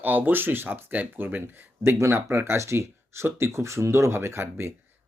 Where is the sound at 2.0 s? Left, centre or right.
Right.